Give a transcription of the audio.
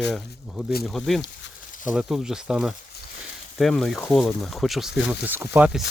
Годин і годин, але тут вже стане темно і холодно. Хочу встигнути скупатись.